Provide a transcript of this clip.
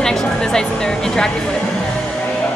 Connection to the sites that they're interacting with.